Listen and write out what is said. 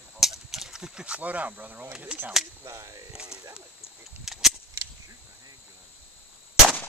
Slow down, brother. Only hits count. By that much. Shooting a handgun.